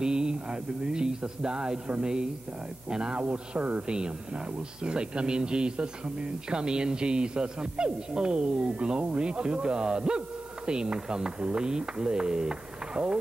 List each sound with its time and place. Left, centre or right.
0.0 s speech: right